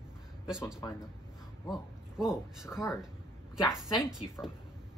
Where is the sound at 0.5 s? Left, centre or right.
Centre.